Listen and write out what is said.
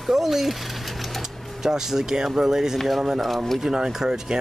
Goalie! Josh is a gambler, ladies and gentlemen. We do not encourage gambling.